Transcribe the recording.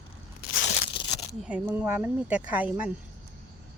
นี่ให้เบิ่งว่ามันมีแต่ไข่มัน